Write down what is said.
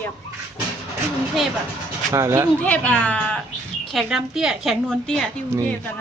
ที่กรุงเทพอ่ะ ใช่แล้ว ที่กรุงเทพแขกดำเตี้ยแขกนวลเตี้ยที่กรุงเทพกัน.